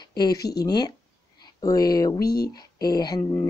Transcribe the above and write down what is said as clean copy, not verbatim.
في إناء.